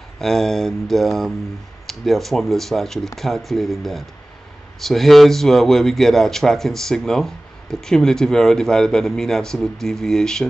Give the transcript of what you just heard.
And there are formulas for actually calculating that. So here's where we get our tracking signal, the cumulative error divided by the mean absolute deviation.